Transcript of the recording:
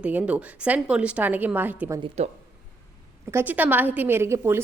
ಎಂದು ಸೆನ್ ಪೊಲೀಸ್ ಠಾಣೆಗೆ ಮಾಹಿತಿ ಬಂದಿತ್ತು. ಖಚಿತ ಮಾಹಿತಿ ಮೇರೆಗೆ ಪೊಲೀಸ್.